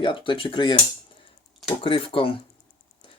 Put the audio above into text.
Ja tutaj przykryję pokrywką.